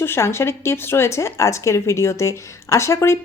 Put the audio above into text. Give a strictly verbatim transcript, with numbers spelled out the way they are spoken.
সাংসারিক টিপস রয়েছে আজকের ভিডিওতে। আশা করি।